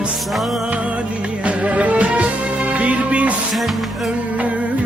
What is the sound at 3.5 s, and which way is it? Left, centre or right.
Music, centre.